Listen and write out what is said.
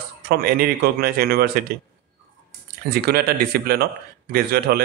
From any recognized university, যিকোনো এটা ডিচিপ্লিনত graduate হ'লে।